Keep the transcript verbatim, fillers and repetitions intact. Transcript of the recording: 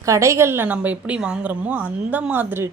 கடைகளில் நம்ம எப்படி வாங்குகிறோமோ அந்த மாதிரி.